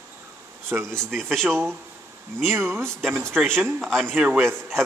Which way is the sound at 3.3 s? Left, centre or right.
Centre.